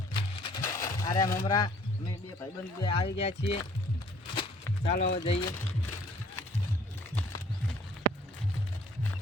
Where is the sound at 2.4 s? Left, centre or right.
Centre.